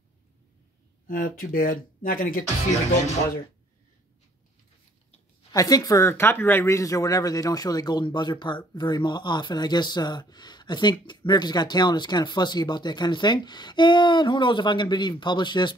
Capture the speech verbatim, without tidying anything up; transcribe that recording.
Uh, too bad. Not gonna get to see the golden buzzer. I think for copyright reasons or whatever, they don't show the golden buzzer part very often. I guess, uh, I think America's Got Talent is kind of fussy about that kind of thing. And who knows if I'm gonna even publish this.